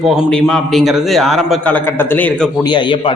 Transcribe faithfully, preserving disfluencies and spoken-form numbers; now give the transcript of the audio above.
போக முடியுமா அப்படிங்கிறது ஆரம்ப காலகட்டத்திலே இருக்கக்கூடிய ஐயப்பாடு.